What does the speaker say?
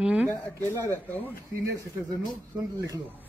मैं अकेला रहता हूँ, सीनियर सिटीजन हूँ, सुन लिख लो।